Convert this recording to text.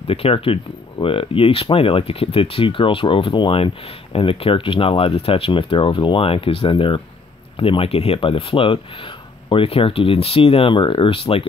The character, you explained it like the two girls were over the line, and the character's not allowed to touch them if they're over the line, because then they might get hit by the float, or the character didn't see them, or like.